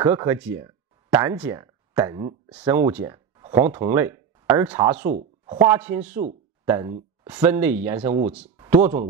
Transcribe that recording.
可可碱、胆碱等生物碱、黄酮类、儿茶素、花青素等酚类衍生物质，多种。